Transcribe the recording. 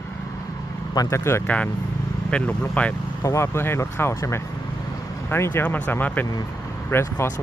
มันจะเกิดการเป็นหลุมลงไป เพราะว่าเพื่อให้รถเข้าใช่ไหมทั้งจริงๆแล้วมันสามารถเป็น raised cross.